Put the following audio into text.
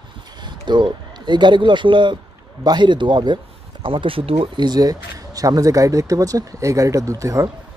তো এই গাড়িগুলো আসলে বাহিরে ধোয়াবে, আমাকে শুধু এই যে সামনে যে গাড়িটা দেখতে পাচ্ছেন এই গাড়িটা ধুতে হয়।